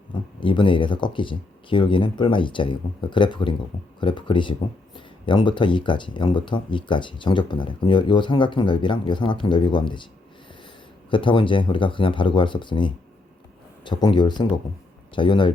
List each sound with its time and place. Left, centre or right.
0.1 s speech: left
11.1 s speech: left